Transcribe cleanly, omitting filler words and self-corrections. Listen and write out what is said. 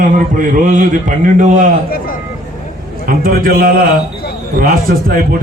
ఇప్పుడు ఈ రోజు ఇది 12వ అంతర్ జిల్లాల రాష్ట్ర స్థాయి పోటీ.